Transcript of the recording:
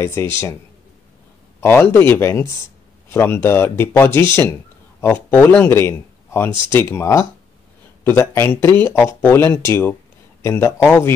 All the events from the deposition of pollen grain on stigma to the entry of pollen tube in the ovule.